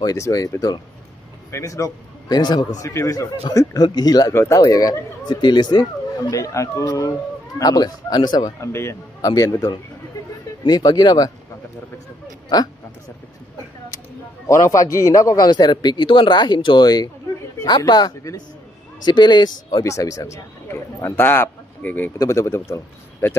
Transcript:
Oh, iya, betul. Penis, dok. Penis apa kok? Sifilis, dok. Oh, gila, kau tahu ya kan? Sifilis nih. Ambe aku. Apa guys? Anus apa? Ambeien. Ambien, betul. Ini vagina apa? Kanker serviks, dok. Hah? Kanker serviks. Orang vagina kok kanker serviks? Itu kan rahim, coy. Apa? Sifilis. Sifilis. Oh, bisa, bisa, bisa. Oke, mantap. Oke, betul, betul, betul, betul.